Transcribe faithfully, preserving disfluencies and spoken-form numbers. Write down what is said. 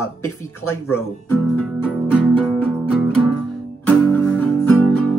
Biffy Clyro.